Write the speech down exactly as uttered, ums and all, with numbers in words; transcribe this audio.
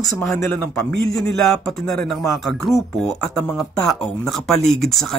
Samahan nila ng pamilya nila, pati na rin ang mga kagrupo at ang mga taong nakapaligid sa kanila.